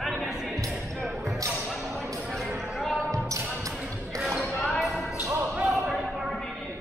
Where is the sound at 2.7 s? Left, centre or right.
Centre.